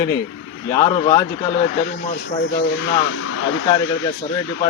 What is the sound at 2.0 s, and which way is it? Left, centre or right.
Speech, left.